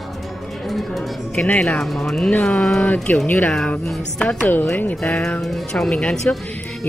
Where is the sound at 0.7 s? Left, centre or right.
Centre.